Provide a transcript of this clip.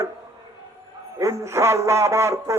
ইনশাল্লাহ আবার।